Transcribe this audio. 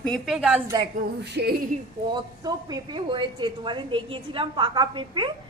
পেঁপে গাছ দেখো, সেই কত পেঁপে হয়েছে, তোমাদের দেখিয়েছিলাম পাকা পেঁপে।